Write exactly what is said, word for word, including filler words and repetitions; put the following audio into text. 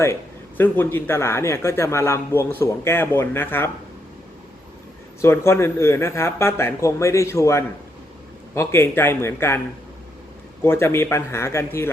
ซึ่งคุณจินตลาเนี่ยก็จะมารำบวงสรวงแก้บนนะครับ ส่วนคนอื่นๆนะครับ ป้าแตนคงไม่ได้ชวน เพราะเกรงใจเหมือนกัน กลัวจะมีปัญหากันทีหลัง